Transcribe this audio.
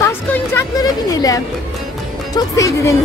Başka oyuncaklara binelim. Çok sevdi Deniz.